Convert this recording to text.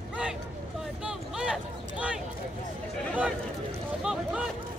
Right side the left flank. March.